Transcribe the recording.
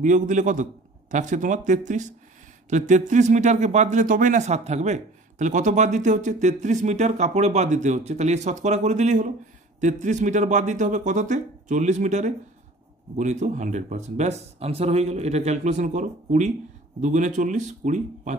বিয়োগ দিলে কত থাকছে তোমার? 33। তাহলে 33 মিটারকে বাদ দিলে তবেই না 7 থাকবে। তাহলে কত বাদ দিতে হচ্ছে? 33 মিটার কাপড়ে বাদ দিতে হচ্ছে। তাহলে এই শতকরা করে দিলেই হলো। 33 মিটার বাদ দিতে হবে কততে? 40 মিটারে, গুণিত 100%। ব্যাস, আনসার হয়ে গেল। এটা ক্যালকুলেশন করো, 20 দুগুণে 40, 20 5।